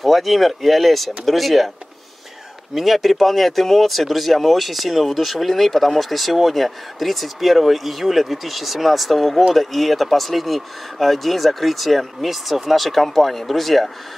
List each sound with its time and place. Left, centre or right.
0.0 s speech: centre
2.7 s speech: centre